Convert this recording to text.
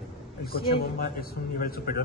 El coche bomba es un nivel superior.